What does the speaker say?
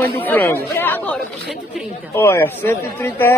Do frango? Eu comprei agora por 130. Olha, R$ 130.